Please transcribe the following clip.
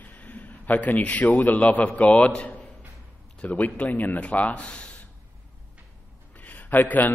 How can you show the love of God to the weakling in the class? How can